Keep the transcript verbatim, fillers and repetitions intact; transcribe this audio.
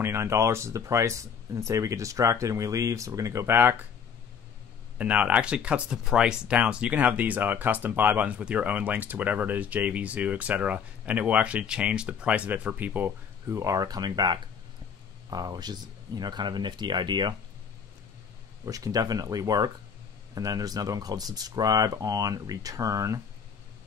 twenty-nine dollars is the price, and say we get distracted and we leave, so we're gonna go back, and now it actually cuts the price down. So you can have these uh, custom buy buttons with your own links to whatever it is, J V Zoo, et cetera, and it will actually change the price of it for people who are coming back, uh, which is, you know, kind of a nifty idea, which can definitely work. And then there's another one called subscribe on return.